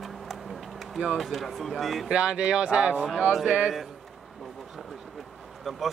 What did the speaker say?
Joseph. Grande Joseph. Joseph. Da un po'.